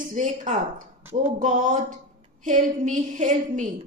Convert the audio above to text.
Wake up. Oh God, help me, help me.